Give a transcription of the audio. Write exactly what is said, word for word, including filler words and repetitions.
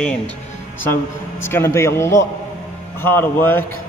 So it's gonna be a lot harder work.